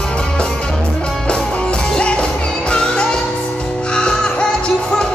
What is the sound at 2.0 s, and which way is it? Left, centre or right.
Music, left.